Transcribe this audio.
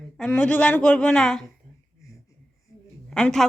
আমি মধুগান করবো না, আমি।